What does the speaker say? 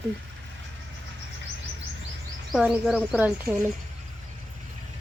पाणी गरम करायला ठेवलं.